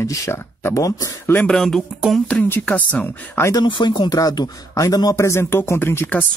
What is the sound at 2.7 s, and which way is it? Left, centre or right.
Speech, left.